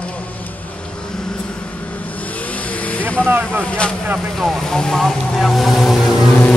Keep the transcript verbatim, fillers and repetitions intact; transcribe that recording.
Stefan Arbus, Jönköping då, som alltid.